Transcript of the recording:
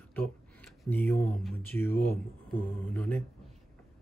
と2オーム、10オームのね。